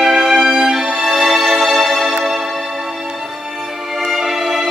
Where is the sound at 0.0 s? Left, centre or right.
Centre.